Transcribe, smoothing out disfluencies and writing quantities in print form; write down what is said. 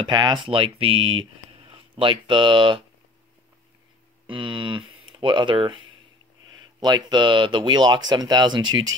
Past, like the what other, like the Wheelock 7002T.